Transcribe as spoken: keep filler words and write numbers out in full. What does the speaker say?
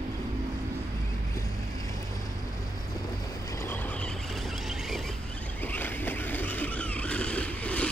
(no speech)